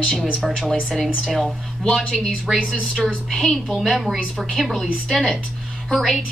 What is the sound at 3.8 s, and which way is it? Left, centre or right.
A woman's voice, centre.